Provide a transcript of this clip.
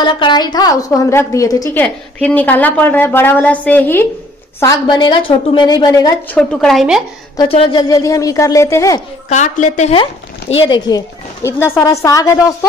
वाला कढ़ाई था उसको हम रख दिए थे, ठीक है, फिर निकालना पड़ रहा है। बड़ा वाला से ही साग बनेगा, छोटू में नहीं बनेगा, छोटू कढ़ाई में। तो चलो जल्दी जल्दी हम ये कर लेते हैं, काट लेते हैं। ये देखिए इतना सारा साग है दोस्तों।